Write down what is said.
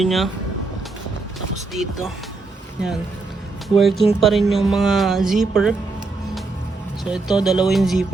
Niya. Tapos dito. Yan. Working pa rin yung mga zipper. So ito, dalawa yung zipper.